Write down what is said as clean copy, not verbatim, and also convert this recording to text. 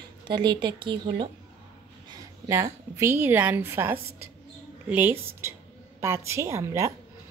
তাহলে এটা কি হলো না, we run fast lest, পাছে আমরা।